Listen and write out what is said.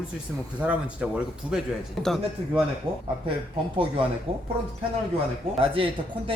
수 있으면 그 사람은 진짜 월급 2배 줘야지. 본네트 교환했고, 앞에 범퍼 교환했고, 프론트 패널 교환했고, 라디에이터.